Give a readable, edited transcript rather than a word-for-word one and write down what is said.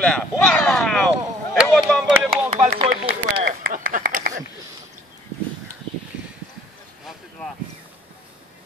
Вау! И вот вам волейбол с большой буквы. 22.